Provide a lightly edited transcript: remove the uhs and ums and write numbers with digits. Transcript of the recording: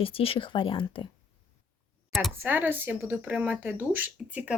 Частіших варіанти. Так, зараз я буду приймати душ і цікаво.